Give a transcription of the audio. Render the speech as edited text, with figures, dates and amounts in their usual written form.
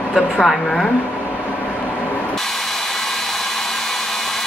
The primer.